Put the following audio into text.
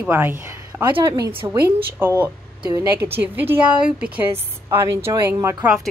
Anyway, I don't mean to whinge or do a negative video because I'm enjoying my Craft.